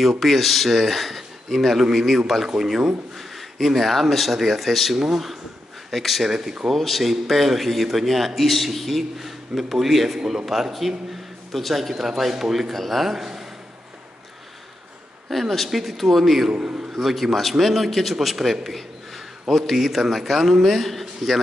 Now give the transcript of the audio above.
Οι οποίες είναι αλουμινίου μπαλκονιού, είναι άμεσα διαθέσιμο, εξαιρετικό, σε υπέροχη γειτονιά, ήσυχη, με πολύ εύκολο πάρκινγκ. Το τζάκι τραβάει πολύ καλά. Ένα σπίτι του ονείρου, δοκιμασμένο και έτσι όπως πρέπει. Ό,τι ήταν να κάνουμε για να